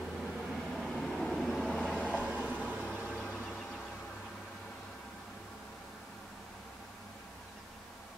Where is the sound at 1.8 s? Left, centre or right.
Centre.